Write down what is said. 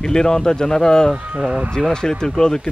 ಇಲ್ಲಿರುವಂಥ ಜನರ ಜೀವನ ಶೈಲಿ ತಿಳ್ಕೊಳ್ಳೋದಕ್ಕಿಂತ.